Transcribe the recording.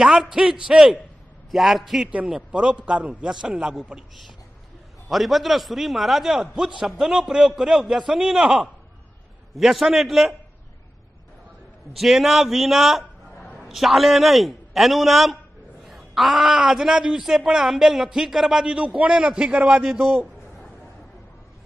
જ્યારથી છે ત્યારથી તેમને પરોપકારનું વ્યસન લાગુ પડ્યું છે. હરિભદ્ર સુરી મહારાજે અદ્ભુત શબ્દનો પ્રયોગ કર્યો, વ્યસની ન. વ્યસન એટલે જેના વિના ચાલે નહીં, એનું નામ. આ આજના દિવસે પણ આંબેલ નથી કરવા દીધું. કોણે નથી કરવા દીધું?